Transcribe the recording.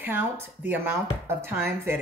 Count the amount of times that